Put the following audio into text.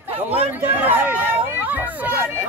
Don't let him give you hate.